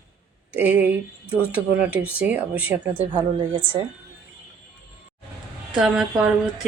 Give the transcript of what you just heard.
এই গুরুত্বপূর্ণ টিপসটি অবশ্যই আপনাদের ভালো লেগেছে। তো আমার পরবর্তী।